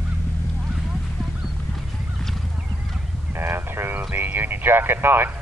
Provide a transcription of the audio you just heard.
And through the Union Jack at 9.